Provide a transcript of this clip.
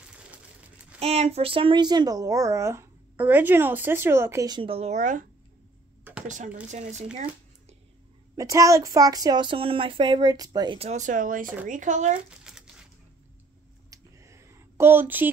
And for some reason, Ballora. Original sister location Ballora. For some reason is in here. Metallic Foxy, also one of my favorites, but it's also a laser recolor. Gold Chica.